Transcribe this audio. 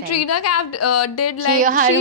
Katrina Kaif did like